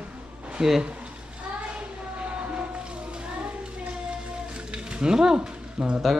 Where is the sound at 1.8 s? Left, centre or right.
Right.